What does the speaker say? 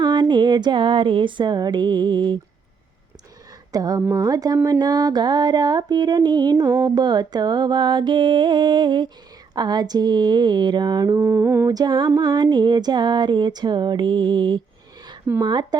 ને જારે સડે. ધમ ધમ નગારા પીરની નોબત વાગે, આજે રણુજામાને જારે છડે. માતા.